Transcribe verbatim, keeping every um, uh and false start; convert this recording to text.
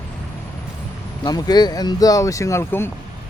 നമുക്ക് എന്ത് ആവശ്യങ്ങൾക്കും.